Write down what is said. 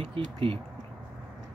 Sneaky Pete.